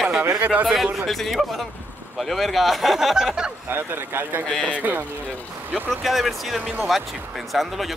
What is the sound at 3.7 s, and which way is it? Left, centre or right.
Speech, right.